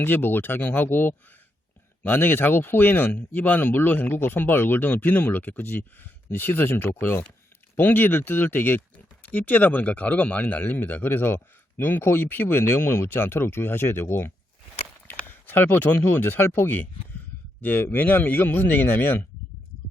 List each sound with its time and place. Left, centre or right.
0.0 s speech: left
15.3 s a sound: left
16.1 s speech: left